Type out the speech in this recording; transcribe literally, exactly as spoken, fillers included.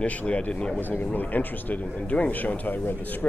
Initially, I didn't, I wasn't even really interested in, in doing the show until I read the script.